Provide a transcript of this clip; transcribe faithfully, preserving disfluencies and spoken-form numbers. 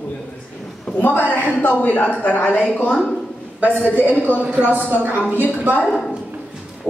وما بقى رح نطول أكثر عليكم، بس بدي أقول لكم Crosstalk عم بيكبر.